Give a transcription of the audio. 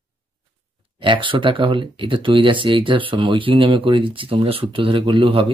100 টাকা হলে, এটা তৈরি আছে, এইটা মৌখিক নিয়মে করে দিচ্ছি, তোমরা সূত্র ধরে করলেও হবে।